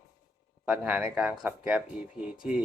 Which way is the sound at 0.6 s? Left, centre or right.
Centre.